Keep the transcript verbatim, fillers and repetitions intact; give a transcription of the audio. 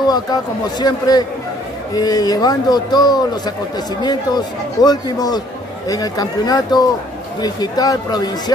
Acá como siempre, eh, llevando todos los acontecimientos últimos en el campeonato digital provincial.